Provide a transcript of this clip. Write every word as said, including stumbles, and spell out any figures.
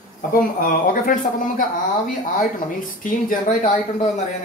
അപ്പം okay friends, അപ്പം നമുക്ക് ആവി ആയിട്ടുണ്ടോ, means steam generate ആയിട്ടുണ്ടോ എന്നറിയാൻ.